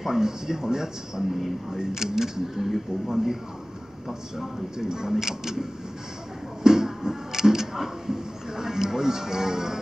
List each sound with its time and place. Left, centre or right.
0.0 s a man's voice: centre
2.4 s speech: centre
4.7 s a man's voice: centre
6.6 s music: centre